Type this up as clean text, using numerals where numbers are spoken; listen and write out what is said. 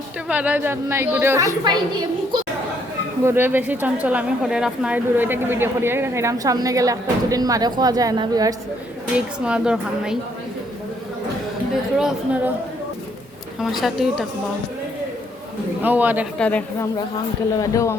পারা যার নাই। গরুয়ে বেশি চঞ্চল আমি করের, আপনারে দূরই থাকি ভিডিও করিয়া দেখাইলাম। সামনে গেলে একটা দুদিন মারে খাওয়া যায় না ভিউয়ার্স, রিস্ক নেওয়ার দরকার নাই। দেখরো আপনারা, আমার সাথেই থাকবা। ও আর একটা দেখলাম আমরা আঙ্কেল বাদেও।